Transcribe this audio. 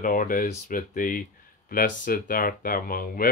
Lord is with thee. Blessed art thou among women.